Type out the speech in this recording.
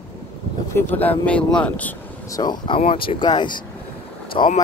The people that made lunch. So I want you guys, to all my